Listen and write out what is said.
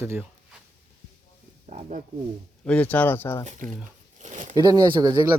দিও। ওই যে চারা চারা দিও। এটা নিয়ে এসো যেগুলা।